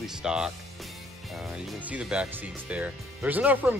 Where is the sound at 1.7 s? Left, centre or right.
Centre.